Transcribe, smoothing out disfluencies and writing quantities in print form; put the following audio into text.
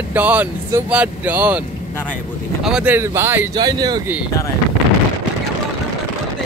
ডন, super ডন। দাঁড়ায় বলি। আমাদের ভাই জয় নিয়োগী। দাঁড়ায়।